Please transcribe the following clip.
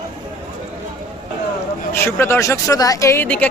সুপ্রিয় দর্শক শ্রোতা, এই দিকে।